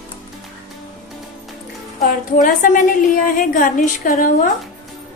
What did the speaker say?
और थोड़ा सा मैंने लिया है गार्निश करा हुआ।